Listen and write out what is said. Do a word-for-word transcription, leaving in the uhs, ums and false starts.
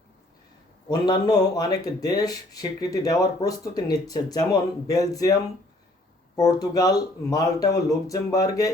অন্যান্য অনেক দেশ স্বীকৃতি দেওয়ার প্রস্তুতি নিচ্ছে, যেমন বেলজিয়াম, পর্তুগাল, মাল্টা ও লুক্সেমবার্গে।